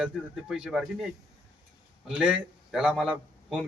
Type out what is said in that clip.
तिथं ते पैसे भरायचे न्यायचे. म्हणले त्याला मला फोन.